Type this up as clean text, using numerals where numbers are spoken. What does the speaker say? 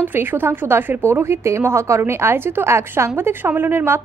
মন্ত্রী সুধাংশু দাসের পৌরোহিত্যে মহাকরণে আয়োজিত এক সাংবাদিক সম্মেলনের মাধ্যমে।